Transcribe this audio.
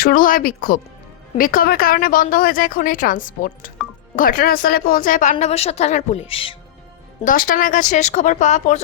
শুরু হয় বিক্ষোভ। বিক্ষোভের কারণে বন্ধ হয়ে যায় খনি ট্রান্সপোর্ট। ঘটনাস্থলে পৌঁছায় পাণ্ডবেশ্বর থানার পুলিশ। 10টা নাগাদ শেষ খবর পাওয়া পর্যন্ত।